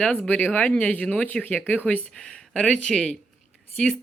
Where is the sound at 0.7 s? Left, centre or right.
Left.